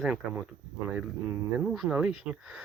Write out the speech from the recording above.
Резинка може тут вона і не нужна, лишня.